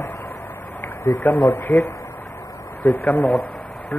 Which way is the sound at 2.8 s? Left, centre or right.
Left.